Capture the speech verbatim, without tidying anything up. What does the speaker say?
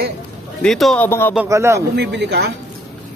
Dito, abang-abang ka lang. Bumibili ka?